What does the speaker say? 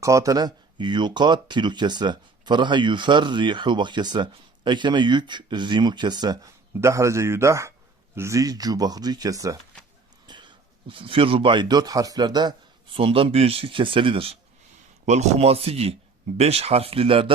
Katele yukatilu kesre. Ferraha yuferrihu bak kesre. Ekreme yükrimu kesre. Dahrece yudah ricu bak ri kesre. Fir rubai dört harflerde sondan bir önceki kesrelidir. Vel humasiyi beş harflilerde.